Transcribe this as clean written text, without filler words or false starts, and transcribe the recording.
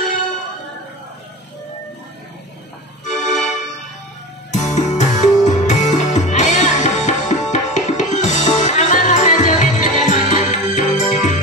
Ayo. Mama Rara joget.